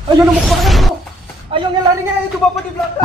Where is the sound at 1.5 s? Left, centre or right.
Centre.